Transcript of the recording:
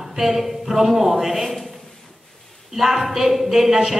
Per promuovere l'arte della ceramica.